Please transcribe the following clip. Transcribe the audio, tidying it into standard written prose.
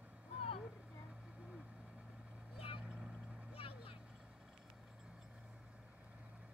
Kurde, to grubo. Ja.